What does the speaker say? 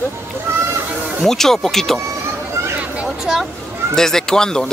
¿Mucho o poquito? Mucho. ¿Desde cuándo?